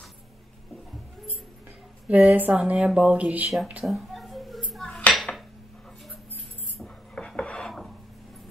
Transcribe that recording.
Ve sahneye bal giriş yaptı.